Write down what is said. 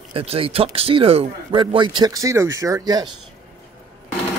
It's a tuxedo, red, white tuxedo shirt, yes.